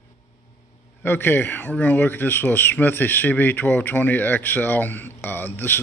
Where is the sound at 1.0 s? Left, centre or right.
Left.